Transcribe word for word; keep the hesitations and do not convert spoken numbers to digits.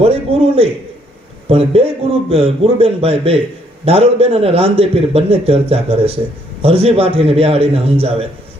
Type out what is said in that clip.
વળી ગુરુ નહીં, પણ બે ગુરુ, ગુરુબેન ભાઈ બે, ડારલબેન અને રામદેવ પીર બંને ચર્ચા કરે છે. હરજી ભાટીને બેહાડીને સમજાવે.